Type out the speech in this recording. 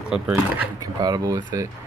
Clipper, you can be compatible with it.